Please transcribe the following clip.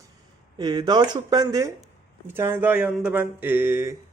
Daha çok ben de bir tane daha yanında ben.